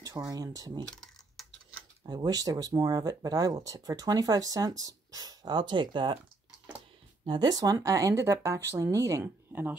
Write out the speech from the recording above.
Torian to me. I wish there was more of it, but I will, for 25 cents, I'll take that. Now this one I ended up actually needing, and I'll